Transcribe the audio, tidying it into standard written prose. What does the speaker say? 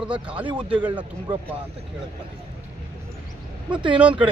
ಖಾಲಿ ಹುದ್ದೆಗಳನ್ನ ತುಂಬ್ರಪ್ಪ ಅಂತ ಕೇಳಕ್ಕೆ ಬಂದಿದ್ದೀವಿ. ಮತ್ತು ಇನ್ನೊಂದು ಕಡೆ.